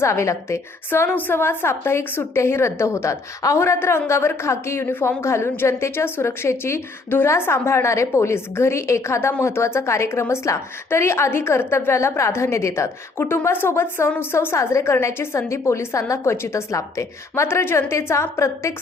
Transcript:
जावे लागते. सण उत्सवात साप्ताहिक सुट्ट्याही रद्द होतात. अहोरात्र अंगावर खाकी युनिफॉर्म घालून जनतेच्या सुरक्षेची धुरा सांभाळणारे पोलीस घरी एखादा महत्त्वाचा कार्यक्रम असला तरी आधी कर्तव्याला प्राधान्य देतात. कुटुंबासोबत सण उत्सव साजरे करण्याची संधी पोलिसांना क्वचितच लाभते. मात्र जनतेचा प्रत्येक